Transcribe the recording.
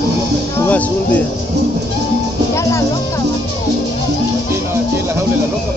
Más un día. Ya la loca va. Aquí, no, aquí en la jaula de la loca.